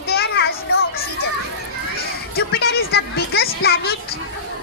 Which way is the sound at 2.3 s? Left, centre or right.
Left.